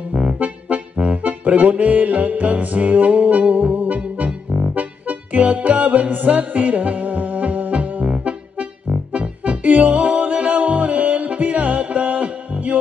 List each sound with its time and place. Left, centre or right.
0.1 s music: right
8.2 s music: right